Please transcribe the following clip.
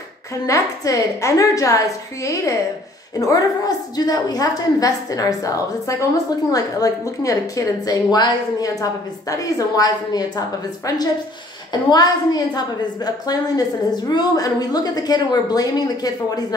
connected, energized, creative. In order for us to do that, we have to invest in ourselves. It's like almost looking at a kid and saying, why isn't he on top of his studies? And why isn't he on top of his friendships? And why isn't he on top of his cleanliness in his room? And we look at the kid and we're blaming the kid for what he's not.